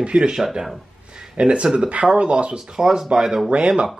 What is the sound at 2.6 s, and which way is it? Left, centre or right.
Speech, centre.